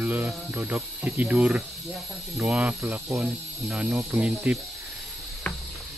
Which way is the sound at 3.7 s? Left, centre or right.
Right.